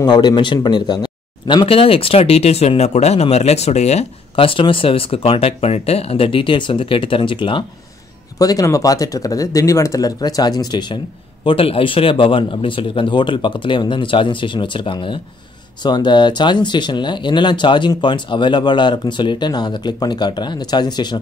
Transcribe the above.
அவங்க அப்படியே மென்ஷன் பண்ணியிருக்காங்க. நமக்கு ஏதாவது எக்ஸ்ட்ரா டீட்டெயில்ஸ் வேணும்னா கூட நம்ம ரிலாக்ஸுடைய கஸ்டமர் சர்வீஸ்க்கு காண்டாக்ட் பண்ணிவிட்டு அந்த டீட்டெயில்ஸ் வந்து கேட்டு தெரிஞ்சுக்கலாம். இப்போதைக்கு நம்ம பார்த்துட்டு இருக்கிறது திண்டிவனத்தில் இருக்கிற charging station. Hotel Aishwarya Bhavan அப்படின்னு சொல்லியிருக்க அந்த ஹோட்டல் பக்கத்துலேயே வந்து அந்த சார்ஜிங் ஸ்டேஷன் வச்சுருக்காங்க. ஸோ அந்த சார்ஜிங் ஸ்டேஷனில் என்னெல்லாம் சார்ஜிங் பாயிண்ட்ஸ் அவைலபிளாக இருக்குன்னு சொல்லிட்டு நான் அதை கிளிக் பண்ணி காட்டுறேன். அந்த சார்ஜிங் ஸ்டேஷனை.